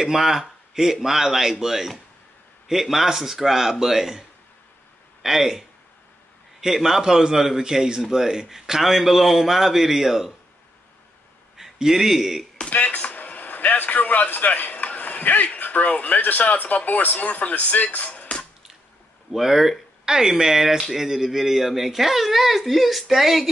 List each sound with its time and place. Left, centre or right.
0.0 s a man's voice: centre
5.2 s a man's voice: centre
11.5 s a man's voice: centre
12.6 s speech: left
19.3 s a man's voice: centre